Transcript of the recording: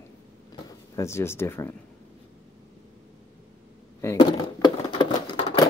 That's just different. Anyway.